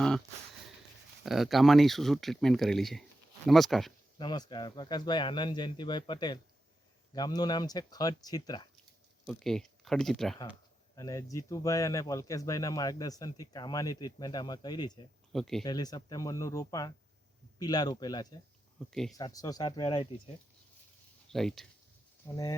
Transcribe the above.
કામાની શું શું ટ્રીટમેન્ટ કરેલી છે. નમસ્કાર. નમસ્કાર પ્રકાશભાઈ, આનંદ જયંતિભાઈ પટેલ, ગામનું નામ છે ખડ છિત્રા. ઓકે, ખડચિત્રા. હા, અને જીતુભાઈ અને પલકેશભાઈના માર્ગદર્શનથી કામાની ટ્રીટમેન્ટ આમાં કરી છે. 1 સપ્ટેમ્બરનું રોપાણ, પીલા રોપેલા છે. 707 વેરાયટી છે. અને